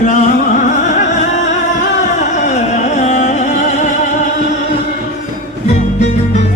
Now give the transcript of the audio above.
Rama.